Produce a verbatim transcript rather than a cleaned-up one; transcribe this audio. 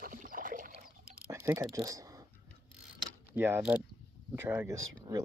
I think I just, yeah, that drag is really